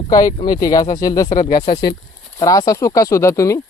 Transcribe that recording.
सुका एक मेथी घास असेल, दशरथ घास असेल, तर असा सुका सुद्धा तुम्ही.